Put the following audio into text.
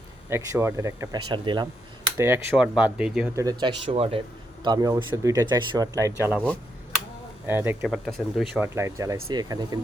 100 ওয়াটের একটা প্রেশার দিলাম। তো 100 ওয়াট বাদ দিই, যেহেতু এটা 400 ওয়াটের, তো আমি অবশ্য দুইটা 400 ওয়াট লাইট জ্বালাবো। দেখতে পারতেছেন 200 ওয়াট লাইট জ্বালাইছি এখানে কিন্তু।